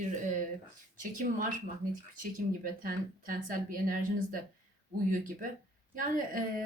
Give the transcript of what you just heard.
Bir çekim var. Magnetik bir çekim gibi, tensel bir enerjiniz de uyuyor gibi. Yani.